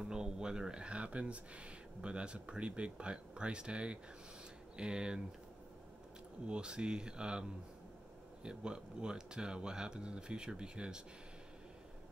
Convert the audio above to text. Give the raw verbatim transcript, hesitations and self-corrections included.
Know whether it happens, but that's a pretty big price tag, and we'll see um, what what uh, what happens in the future, because.